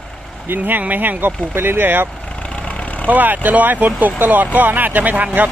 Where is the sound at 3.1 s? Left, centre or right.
Right.